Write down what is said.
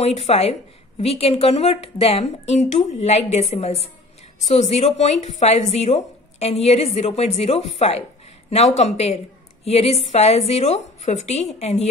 0.5, we can convert them into like decimals. So 0.50 and here is 0.05. Now compare. Here is 50, 50 and here